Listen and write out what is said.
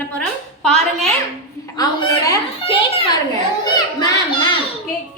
போறோம். பாருங்க, அவங்களோட கேக் பாருங்க. Ma'am, ma'am, cake.